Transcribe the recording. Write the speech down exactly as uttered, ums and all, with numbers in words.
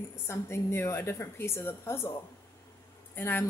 Something new, a different piece of the puzzle. And I'm